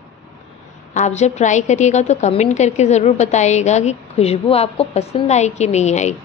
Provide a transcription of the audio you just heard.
आप जब ट्राई करिएगा तो कमेंट करके ज़रूर बताइएगा कि खुशबू आपको पसंद आई कि नहीं आई।